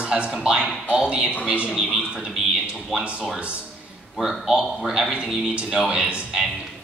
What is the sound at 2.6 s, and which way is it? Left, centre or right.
Speech, right.